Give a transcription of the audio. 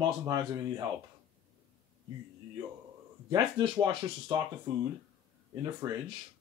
Sometimes if you need help. You get dishwashers to stock the food in the fridge.